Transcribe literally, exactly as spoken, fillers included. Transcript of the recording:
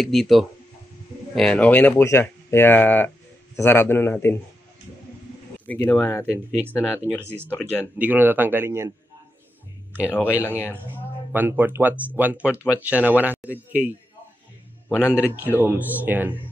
Dito. Ayan, okay na po siya. Kaya sasarado na natin. Ito yung ginawa natin. Fix na natin yung resistor dyan. Hindi ko na tatanggalin yan. Ayan, okay lang yan. one fourth watts, one fourth watt siya na one hundred K. one hundred kilo ohms. Ayan.